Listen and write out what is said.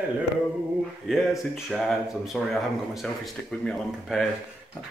Hello. Yes, it's Shadz. I'm sorry I haven't got my selfie stick with me. I'm unprepared. I had to